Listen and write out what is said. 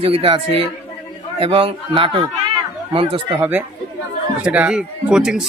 প্রতিযোগিতা আছে এবং নাটক মঞ্চস্থ হবে। সেটা কোচিং।